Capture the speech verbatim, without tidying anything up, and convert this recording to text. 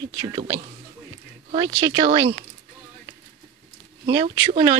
What you doing? What you doing? No chewing on.